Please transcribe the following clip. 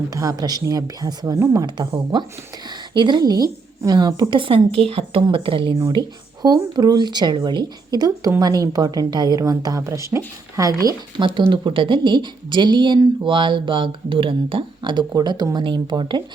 ಪ್ರಶ್ನೆಯ ಅಭ್ಯಾಸವನ್ನು ಮಾಡ್ತಾ ಹೋಗುವ. ಇದರಲ್ಲಿ ಪುಟ ಸಂಖ್ಯೆ 19ರಲ್ಲಿ ನೋಡಿ, ಹೋಮ್ ರೂಲ್ ಚಳವಳಿ, ಇದು ತುಂಬಾ ಇಂಪಾರ್ಟೆಂಟ್ ಆಗಿರುವಂತಹ ಪ್ರಶ್ನೆ. ಹಾಗೆ ಮತ್ತೊಂದು ಪುಟದಲ್ಲಿ ಜಲಿಯನ್ ವಾಲಾಬಾಗ್ ದುರಂತ, ಅದು ಕೂಡ ತುಂಬಾ ಇಂಪಾರ್ಟೆಂಟ್.